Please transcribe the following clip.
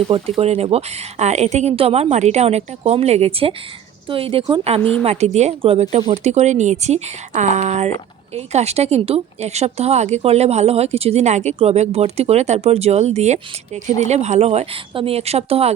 ভর্তি করে নেব। আর এতে কিন্তু আমার মাটিটা অনেকটা কম লেগেছে। তো এই দেখুন, আমি মাটি দিয়ে গ্রোব্যাগটা ভর্তি করে নিয়েছি। আর এই কাজটা কিন্তু এক সপ্তাহ আগে করলে ভালো হয়, কিছুদিন আগে গ্রোব্যাগ ভর্তি করে তারপর জল দিয়ে রেখে দিলে ভালো হয়। তো আমি এক সপ্তাহ আগে।